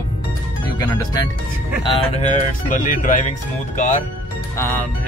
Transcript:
You can understand. And here's Balli driving smooth car, and.